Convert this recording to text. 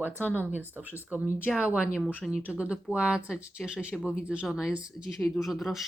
Płaconą, więc to wszystko mi działa, nie muszę niczego dopłacać. Cieszę się, bo widzę, że ona jest dzisiaj dużo droższa.